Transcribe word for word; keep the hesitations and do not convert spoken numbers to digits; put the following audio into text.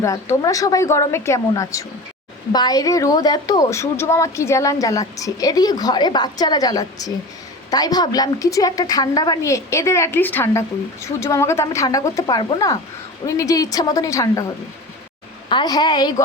তোমরা সবাই গরমে কেমন আছো? বাইরে রোদ এত, সূর্য মামা কি জ্বালান জ্বালাচ্ছে, এদিকে ঘরে বাচ্চারা জ্বালাচ্ছে। তাই ভাবলাম কিছু একটা ঠান্ডা বানিয়ে এদের অ্যাটলিস্ট ঠান্ডা করি। সূর্য মামাকে তো আমি ঠান্ডা করতে পারবো না, উনি নিজের ইচ্ছা মতনই ঠান্ডা হবে। আর হ্যাঁ, এই।